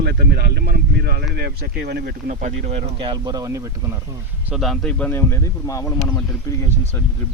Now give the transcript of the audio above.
అయితే మీరు ఆల్రెడీ వేప చెక్క ఇవన్నీ పెట్టుకున్నారు, 10-20 క్యాల్బోర్ అవన్నీ పెట్టుకున్నారు. సో దాంతో ఇబ్బంది ఏం లేదు. ఇప్పుడు మామూలు మనం drip irrigation drip.